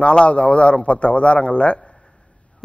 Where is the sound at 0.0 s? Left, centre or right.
Left.